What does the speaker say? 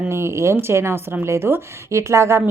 ఏం చేయనవసరం లేదు. ఇట్లాగా.